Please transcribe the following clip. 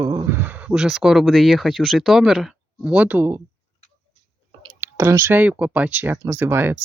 Уже скоро буде їхати у Житомир, воду, траншею копати, чи як називається.